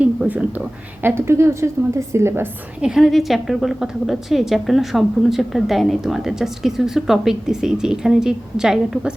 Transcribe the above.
পর্যন্ত। এতটুকুই হচ্ছে তোমাদের সিলেবাস। এখানে যে চ্যাপ্টারগুলোর কথা বলা হচ্ছে, এই চ্যাপ্টার না সম্পূর্ণ চ্যাপ্টার দেয় নাই তোমাদের, জাস্ট কিছু কিছু টপিক দিছে। এই যে এখানে যে জায়গাটুকু আছে।